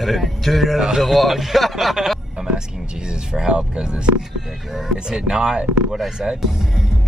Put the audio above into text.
Edit. Can you edit the vlog? I'm asking Jesus for help because this is ridiculous. Is it not what I said?